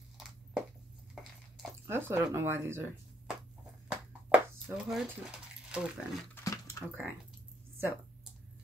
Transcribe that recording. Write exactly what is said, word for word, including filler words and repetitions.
I also don't know why these are so hard to open. Okay, so.